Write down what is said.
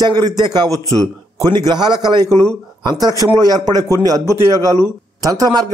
రాజ్యాంగరీత్యా కావచ్చు. కొన్ని గ్రహాల కలయికలు, అంతరిక్షంలో ఏర్పడే కొన్ని అద్భుత యోగాలు తంత్రమార్గ.